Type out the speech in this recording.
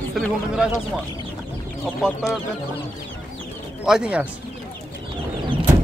Telefon nomeri aytasizmi? Ayting yaxshi.